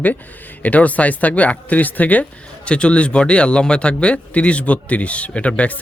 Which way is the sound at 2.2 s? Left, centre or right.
Left.